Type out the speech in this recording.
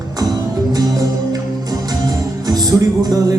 సుడిగుండాలే.